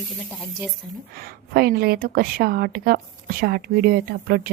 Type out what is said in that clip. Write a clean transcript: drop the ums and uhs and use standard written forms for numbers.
కింద ట్యాగ్ చేస్తాను. ఫైనల్గా అయితే ఒక షార్ట్ వీడియో అయితే అప్లోడ్.